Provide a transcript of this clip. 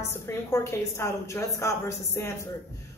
Supreme Court case titled Dred Scott versus Sandford.